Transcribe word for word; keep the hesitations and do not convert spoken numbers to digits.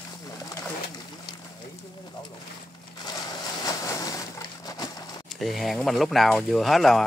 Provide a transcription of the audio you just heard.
Thì hàng của mình lúc nào vừa hết là.